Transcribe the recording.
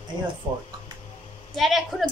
I need a fork. Yari kuno.